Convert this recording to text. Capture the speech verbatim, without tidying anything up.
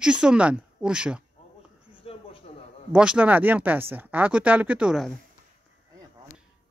Uch yuz so'mdan urishi. Boshlanadi eng pasti. A ko'tarilib ketaveradi.